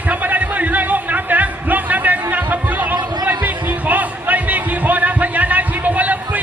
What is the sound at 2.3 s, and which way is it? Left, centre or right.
Music, right.